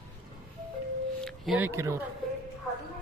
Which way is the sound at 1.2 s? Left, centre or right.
Centre.